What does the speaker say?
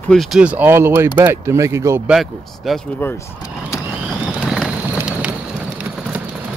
Push this all the way back to make it go backwards. That's reverse.